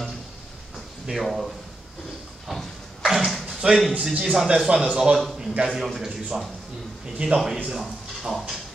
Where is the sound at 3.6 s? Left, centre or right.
Right; by 8.5 s centre.